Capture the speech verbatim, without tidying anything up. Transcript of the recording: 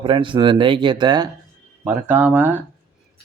Friends, இந்த லேகியத்தை மறக்காமல்.